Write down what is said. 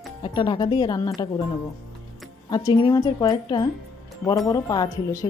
একটা ঢাকা দিয়ে রান্নাটা করে নেব। আর চিংড়ি মাছের কয়েকটা বড় বড় পা ছিল,